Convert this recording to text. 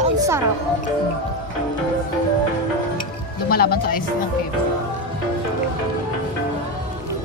Ang sarap. Lumalaban sa ice ng KFC.